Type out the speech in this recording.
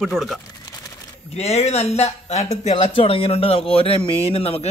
ഇട്ട് കൊടുക്കാം. ഗ്രേവി നല്ലതായിട്ട് തിളച്ചു തുടങ്ങിയിട്ടുണ്ട്. നമുക്ക് ഓരോ മീനും നമുക്ക്.